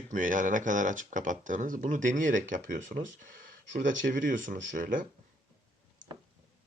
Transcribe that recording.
Yani ne kadar açıp kapattığınız. Bunu deneyerek yapıyorsunuz. Şurada çeviriyorsunuz şöyle.